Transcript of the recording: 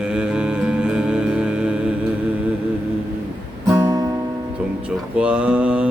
동쪽과.